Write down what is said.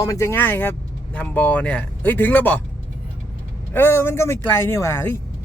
มันจะง่ายครับทำบอเนี่ยเฮ้ยถึงแล้วบอ เออ มันก็ไม่ไกลนี่หว่าเฮ้ย